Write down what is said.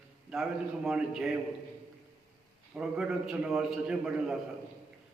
దావీదు కుమారుని జయము. ప్రభుపేట వచ్చున్న వారు స్తుతింపబడును గాక.